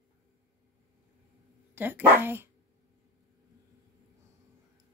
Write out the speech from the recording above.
It's okay.